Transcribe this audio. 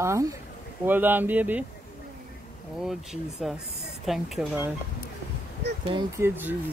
On. Hold on, baby. Oh, Jesus. Thank you, Lord. Thank you, Jesus.